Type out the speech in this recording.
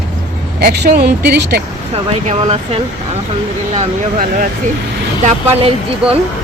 129 টাকা। সবাই কেমন আছেন? আলহামদুলিল্লাহ আমিও ভালো আছি। জাপানের জীবন।